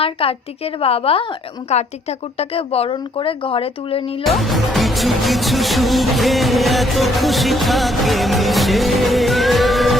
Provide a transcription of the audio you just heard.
আর কার্তিকের বাবা কার্তিক ঠাকুরটাকে বরণ করে ঘরে তুলে নিল। কিছু কিছু সুখে এত খুশি থাকে মিশে।